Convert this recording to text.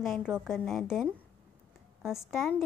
Line draw करना है, then a standing.